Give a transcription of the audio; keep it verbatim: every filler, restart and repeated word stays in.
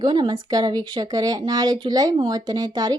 ನಮಸ್ಕಾರ ವೀಕ್ಷಕರೇ, ನಾಳೆ ಜುಲೈ ಮೂವತ್ತನೇ ತಾರೀಕು.